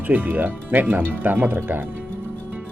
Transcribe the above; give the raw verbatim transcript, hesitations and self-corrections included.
ช่วยเหลือแนะนำตามมาตรการ